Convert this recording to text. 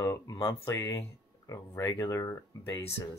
Monthly, regular basis.